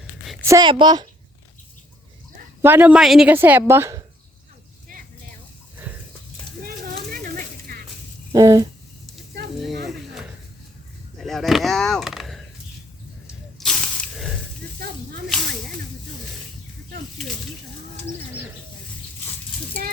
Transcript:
แซ่บบ่ ว่าหน่อไม้อันนี้ก็แซ่บบ่ เออ นี่ ได้แล้ว ได้แล้ว